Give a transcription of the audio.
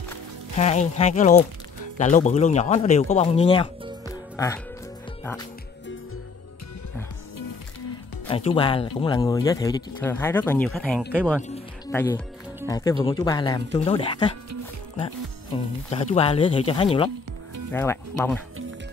Hai cái lô là lô bự lô nhỏ nó đều có bông như nhau. Đó. Chú ba cũng là người giới thiệu cho Thái rất là nhiều khách hàng kế bên, tại vì cái vườn của chú ba làm tương đối đạt á. Đó. Trời, chú ba giới thiệu cho Thái nhiều lắm. Đây các bạn, bông nè.